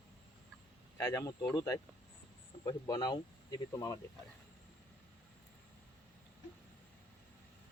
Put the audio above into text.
આજે હું તોડું થાય પછી બનાવું તે બી તમારે દેખાડે.